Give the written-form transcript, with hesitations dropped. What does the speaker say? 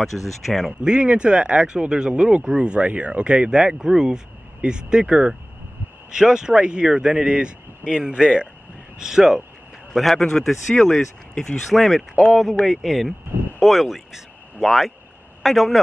Watches this channel. Leading into that axle, there's a little groove right here, okay? That groove is thicker just right here than it is in there. So what happens with the seal is if you slam it all the way in, oil leaks. Why? I don't know.